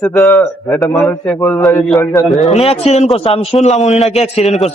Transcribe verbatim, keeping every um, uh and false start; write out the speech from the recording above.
তো একটা মানুষ উনি অ্যাক্সিডেন্ট করছে, আমি শুনলাম উনি নাকি অ্যাক্সিডেন্ট করছে।